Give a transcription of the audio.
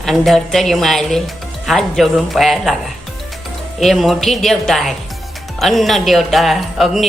आणि धरतरी मायले हात जोडून पाया लागा. हे मोठी देवता आहे, अन्न देवता, अग्नी.